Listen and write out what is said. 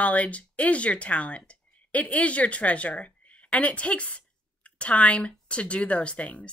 Knowledge is your talent. It is your treasure, and it takes time to do those things.